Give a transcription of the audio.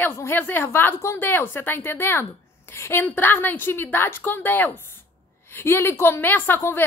Um reservado com Deus, você está entendendo? Entrar na intimidade com Deus. E ele começa a conversar.